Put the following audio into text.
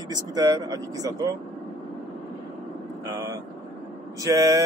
Diskutér, a díky za to, že